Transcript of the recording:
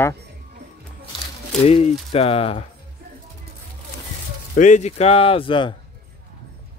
Eita! Ei de casa!